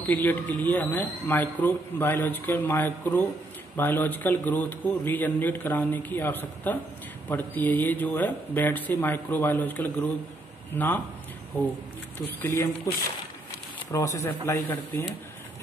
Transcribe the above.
Period के लिए हमें माइक्रोबायोलॉजिकल ग्रोथ को रीजनरेट कराने की आवश्यकता पड़ती है। ये जो है बेड से माइक्रोबायोलॉजिकल ग्रोथ ना हो तो उसके लिए हम कुछ प्रोसेस अप्लाई करते हैं।